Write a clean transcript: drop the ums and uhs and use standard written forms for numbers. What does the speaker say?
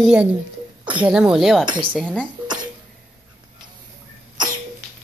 लिया नहीं गरम हो ले फिर से, है ना।